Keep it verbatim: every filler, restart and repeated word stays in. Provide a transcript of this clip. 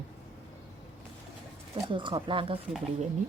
ก็คือขอบล่างก็คือบริเวณนี้